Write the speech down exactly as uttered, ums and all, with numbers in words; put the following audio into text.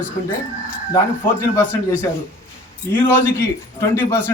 చేసుకుంటే దాన్ని fourteen percent చేశారు. ఈ రోజుకి ట్వంటీ పర్సెంట్.